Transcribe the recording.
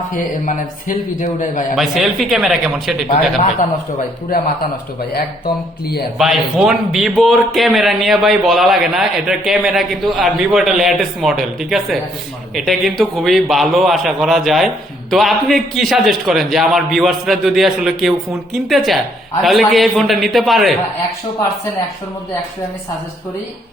মানে সেলফিটা উঠাই ভাই। ভাই, সেলফি ক্যামেরা কেমন সেটা একটু দেখান ভাই। ভাই, মাথা নষ্ট ভাই, পুরা মাথা নষ্ট ভাই, একদম ক্লিয়ার। ভাই, ফোন ভিভোর ক্যামেরা নিয়ে ভাই বলা লাগে না, এটা ক্যামেরা কিন্তু, আর ভিভো এটা লেটেস্ট মডেল, ঠিক আছে? Latest model। এটা কিন্তু খুবই ভালো আশা করা যায়। তো আপনি কি সাজেস্ট করেন যে আমার ভিউয়ার্সরা যদি আসলে কেউ ফোন কিনতে চায়, তাহলে কি এই ফোনটা নিতে পারে? 100%, 100-র মধ্যে 100 আমি সাজেস্ট করি।